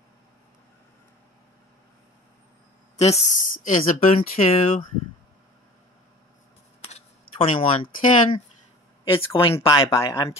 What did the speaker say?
This is Ubuntu 21.10. It's going bye-bye. I'm